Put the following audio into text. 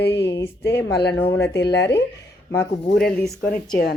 ఇస్తే మళ్ళీ నోముల తెల్లారి మాకు బూరెలు తీసుకొని ఇచ్చేది.